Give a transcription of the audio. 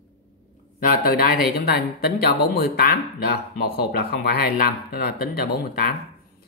Rồi từ đây thì chúng ta tính cho 48, rồi một hộp là 0,25, chúng ta tính cho 48.